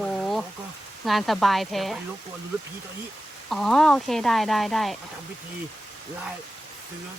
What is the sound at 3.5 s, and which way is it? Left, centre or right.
Speech, centre.